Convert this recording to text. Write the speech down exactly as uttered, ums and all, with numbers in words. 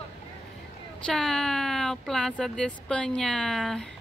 Tchau, Plaza de Espanha.